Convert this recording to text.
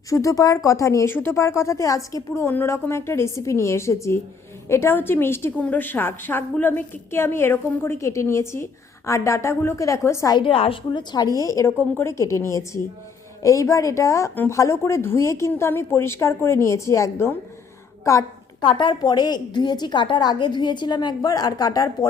সুতপার কথা নিয়ে। সুতপার কথাতে আজকে পুরো অন্যরকম একটা রেসিপি নিয়ে এসেছি। এটা হচ্ছে মিষ্টি কুমড়োর শাক। শাকগুলো আমি এরকম করে কেটে নিয়েছি, আর ডাটাগুলোকে দেখো সাইডের আঁশগুলো ছাড়িয়ে এরকম করে কেটে নিয়েছি। এইবার এটা ভালো করে ধুয়ে কিন্তু আমি পরিষ্কার করে নিয়েছি একদম। কাটার পরে ধুয়েছি, কাটার আগে ধুয়েছিলাম একবার, আর কাটার পরে।